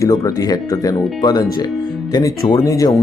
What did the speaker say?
Kilo પ્રતિ hectare તેનું ઉત્પાદન છે. તેની છોડની જે